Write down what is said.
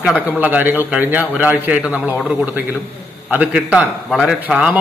അടക്കമുള്ള കാര്യങ്ങൾ കഴിഞ്ഞ ഒരാഴ്ചയായിട്ട് നമ്മൾ ഓർഡർ കൊടുത്തെങ്കിലും അത് കിട്ടാൻ വളരെ ക്ഷാമം.